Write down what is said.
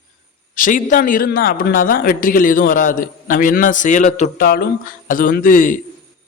ஷைத்தான் இருந்தான் அப்படின்னா தான் வெற்றிகள் எதுவும் வராது. நம்ம என்ன செயலை தொட்டாலும் அது வந்து.